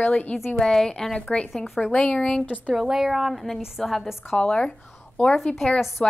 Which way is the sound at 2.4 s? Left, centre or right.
Left.